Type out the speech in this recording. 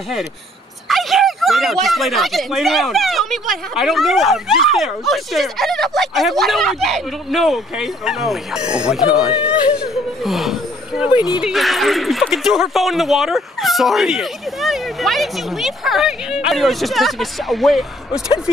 Head. I can't Lay down, just lay down, just lay down. Tell me what happened. I don't know. I was just there. I was just there. She just ended up like this. I have no idea. I don't know, okay? I don't know. Oh my god. We need to get out of here. You fucking threw her phone in the water. Sorry. Idiot. Get out of here. Why did you leave her? I was just pissing us away. I was 10 feet.